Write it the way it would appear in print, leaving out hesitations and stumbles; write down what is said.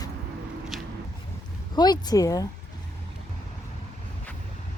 Hoitia.